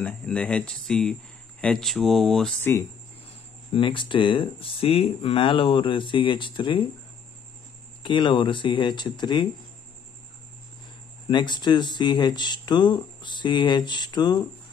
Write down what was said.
இந்த HC HOOC. Next C மேலே ஒரு CH3, கீழே ஒரு CH3, next CH2 CH2.